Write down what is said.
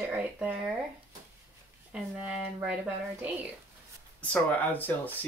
Right there, and then write about our date. So as you'll see.